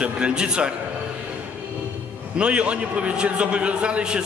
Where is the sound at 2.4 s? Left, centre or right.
Centre.